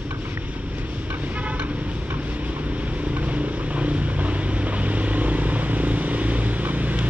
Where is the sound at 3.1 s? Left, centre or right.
Right.